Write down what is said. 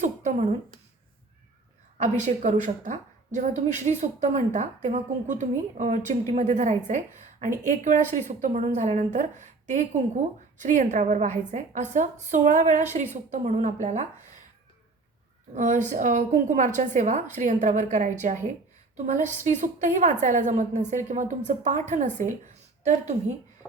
सूक्त म्हणून अभिषेक करू शकता. जेव्हा तुम्ही श्रीसूक्त म्हणता तेव्हा कुंकू तुम्ही चिमटीमध्ये धरायचं आहे आणि एक वेळा श्रीसूक्त म्हणून झाल्यानंतर ते कुंकू श्रीयंत्रावर वाहायचं आहे. असं 16 वेळा श्रीसूक्त म्हणून आपल्याला कुंकुमार्चन सेवा श्रीयंत्रावर करायची आहे. तुम्हाला श्रीसूक्तही वाचायला जमत नसेल किंवा तुमचं पाठ नसेल तर तुम्ही